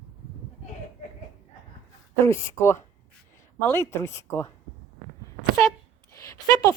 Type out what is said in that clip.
Трусько. Малий Трусько. Все по.